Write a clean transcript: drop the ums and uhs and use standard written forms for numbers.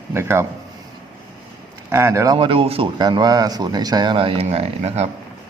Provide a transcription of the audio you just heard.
นะครับ เดี๋ยวเรามาดูสูตรกันว่าสูตรให้ใช้อะไรยังไงนะครับ